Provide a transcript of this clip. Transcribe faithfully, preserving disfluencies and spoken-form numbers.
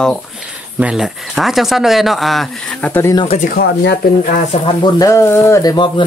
แม่นแหละอ่ะจังซั่นเนาะเนาะอ่าตอนนี้น้องก็สิขออนุญาตเป็นอ่าสะพานบุญเด้อได้มอบเงิน